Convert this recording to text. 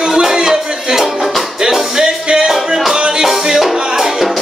Away everything and make everybody feel high.